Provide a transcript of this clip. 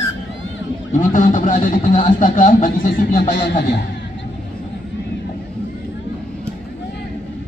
Diminta untuk berada di tengah astaka bagi sesi penyampaian hadiah.